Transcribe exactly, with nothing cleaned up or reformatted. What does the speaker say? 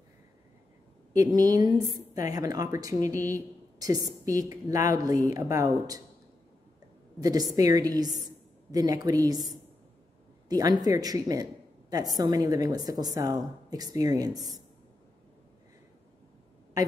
It means that I have an opportunity to speak loudly about the disparities, the inequities, the unfair treatment that so many living with sickle cell experience. I've